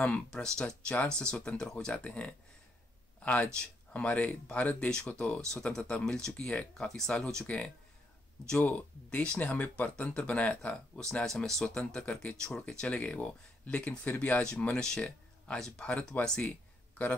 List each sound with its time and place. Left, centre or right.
0.3 s speech: centre
3.2 s a sound: centre
3.9 s speech: centre